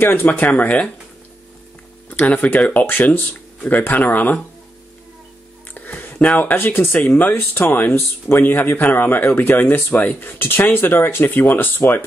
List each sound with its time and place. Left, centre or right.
0.0 s speech: left
2.0 s speech: left
5.8 s a sound: left
6.1 s speech: left